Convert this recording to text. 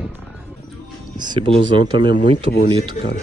Esse blusão também é muito bonito, cara.